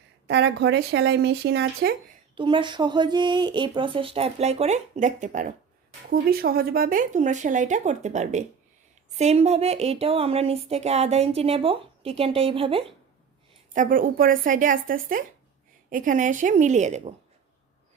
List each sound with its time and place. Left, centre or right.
0.3 s speech: right
2.3 s speech: right
13.7 s speech: right